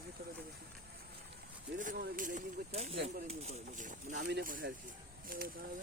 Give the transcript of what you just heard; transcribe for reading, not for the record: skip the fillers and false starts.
মানে আমি না করে আর কি।